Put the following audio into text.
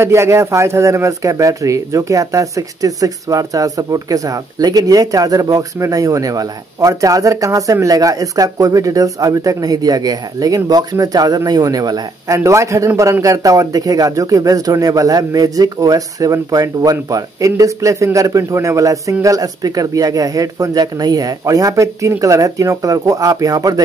दिया गया है 5000 mAh का बैटरी, जो कि आता है 66 वाट चार्ज सपोर्ट के साथ, लेकिन ये चार्जर बॉक्स में नहीं होने वाला है। और चार्जर कहां से मिलेगा इसका कोई भी डिटेल्स अभी तक नहीं दिया गया है, लेकिन बॉक्स में चार्जर नहीं होने वाला है। एंड्रॉइड 13 पर रन करता हुआ दिखेगा, जो कि बेस्ड होने वाला है मैजिक OS 7.1 पर। In display fingerprint होने वाला है, सिंगल स्पीकर दिया गया है, हेडफोन जैक नहीं है। और यहाँ पे तीन कलर है, तीनों कलर को आप यहाँ पर देख।